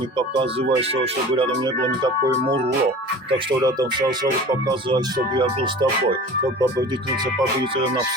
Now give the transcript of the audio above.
Не показывай, чтобы рядом не было никакой мурло. Так что рядом сразу показывай, чтобы я был с тобой. Как победительница победителя на.